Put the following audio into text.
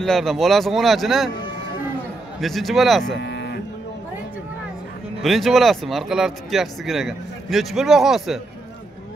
Lardan bolasi qo'nachini? Nechinchi bolasi? Birinchi bolasimi? Orqalari tikka yaxshi sigir ekan. Nechi pul bahosi?